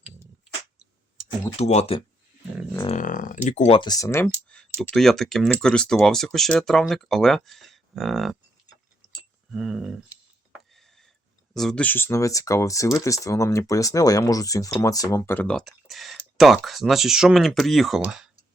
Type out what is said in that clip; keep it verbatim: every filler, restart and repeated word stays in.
Готувати, е, лікуватися ним. Тобто я таким не користувався, хоча я травник, але е, завжди щось нове цікаве в цілительстві. Вона мені пояснила, я можу цю інформацію вам передати. Так, значить, що мені приїхало?